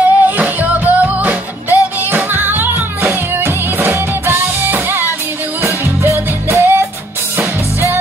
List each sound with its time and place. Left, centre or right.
0.0 s music: right
3.1 s music: right